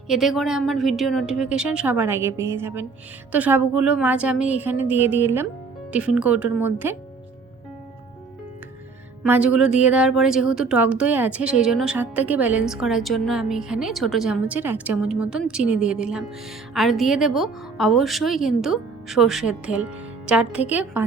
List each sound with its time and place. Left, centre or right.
0.1 s a woman's voice: centre
9.2 s speech: centre